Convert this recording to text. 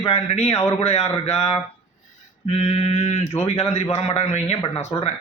ஆண்டனி அவர் கூட யார் இருக்கா? ஜோவிகாலாம் திருப்பி வர மாட்டாங்கன்னு வைங்க. பட் நான் சொல்கிறேன்.